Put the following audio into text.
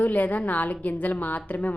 లేదా 4 గింజలు మాత్రమే.